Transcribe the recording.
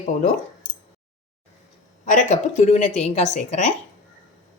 போதும். அரை கப்பு துருவின தேங்காய் சேர்க்குறேன்.